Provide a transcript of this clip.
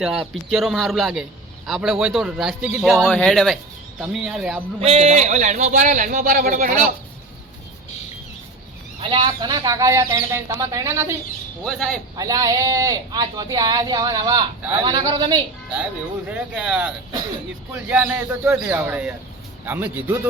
પિક્ચરોમાં સારું લાગે. આપણે હોય તો રાષ્ટ્રીય ગીત ગાવાનું છે. હેડ હવે. તમે યાર આબરૂ મત કઢાવો. એ હવે લાઈનમાં ઉભા રહો, લાઈનમાં ઉભા રહો, ફટાફટ હેડો. અલ્યા, આ કના કાકા યાર, ત્રણે ત્રણ તમારે ત્રણે નથી? હોવે સાહેબ. અલ્યા એ આ ચોથી આયા છે આવા નવા. રવાના કરો તમે. સાહેબ, એવું છે કે આ સ્કૂલ જ્યાં નહીં તો ચોથી આવડે યાર. અમે કીધું તું.